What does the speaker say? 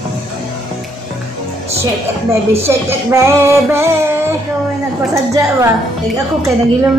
Shake it, baby, shake it, baby. Ikaw ay nagpasadya ba? Ig ako kay nagilom.